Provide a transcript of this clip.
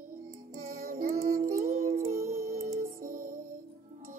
Now nothing's easy.